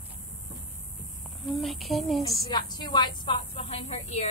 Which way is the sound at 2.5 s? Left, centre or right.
Centre.